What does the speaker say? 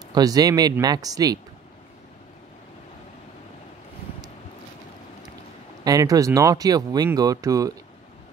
Because they made Max sleep. And it was naughty of Wingo to